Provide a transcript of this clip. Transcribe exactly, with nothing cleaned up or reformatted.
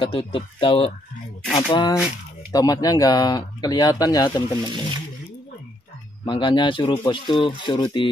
Ketutup tahu apa tomatnya nggak kelihatan ya teman-teman nih. Makanya suruh bos tuh suruh di.